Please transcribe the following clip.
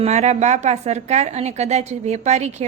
મારા બાપ, આ સરકાર અને કદાચ વેપારી.